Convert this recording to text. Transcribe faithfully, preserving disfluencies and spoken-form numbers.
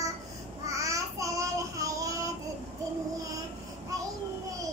وآثر الحياة الدنيا فإن.